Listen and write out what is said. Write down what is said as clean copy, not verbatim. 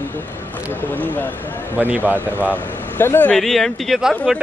तो ये तो बनी बात है। बनी बात है, वाह वाह। चलो मेरी एमटी के साथ फोटो।